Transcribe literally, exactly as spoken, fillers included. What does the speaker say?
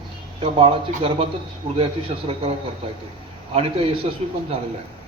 त्या बाळाची गर्भातच हृदयाची शस्त्रक्रिया करता येते आणि त्या यशस्वी पण झालेल्या आहे.